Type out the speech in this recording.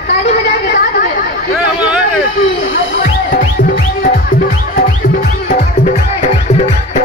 ताली बजा के साथ में।